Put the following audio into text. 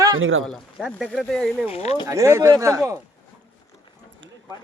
ఎనికి రా. దగ్గర లేవు.